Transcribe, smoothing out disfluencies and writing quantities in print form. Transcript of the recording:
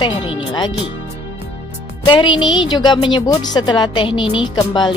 Teh Rini lagi. Teh Rini juga menyebut setelah Teh Ninih kembali